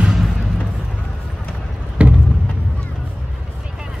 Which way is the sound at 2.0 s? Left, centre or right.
Right.